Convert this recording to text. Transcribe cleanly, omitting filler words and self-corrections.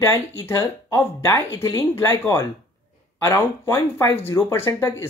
Ether of diethylene glycol around 0.50% तक।